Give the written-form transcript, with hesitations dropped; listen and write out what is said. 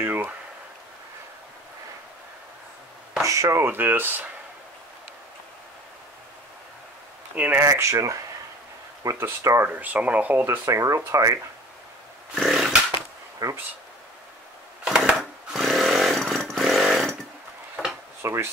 To show this in action with the starter. So I'm going to hold this thing real tight. Oops. So we